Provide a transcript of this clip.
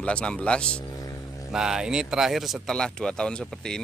Nah, ini terakhir setelah 2 tahun seperti ini.